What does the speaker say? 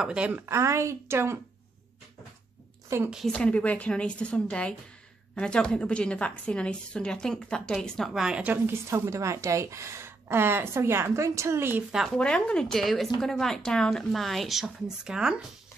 With him. I don't think he's going to be working on Easter Sunday, and I don't think they'll be doing the vaccine on Easter Sunday. I think that date's not right. I don't think he's told me the right date. So yeah, I'm going to leave that. But what I am going to do is I'm going to write down my shop and scan.